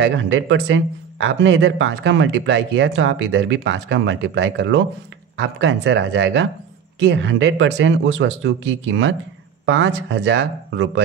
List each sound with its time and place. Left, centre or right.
0.0 s speech: right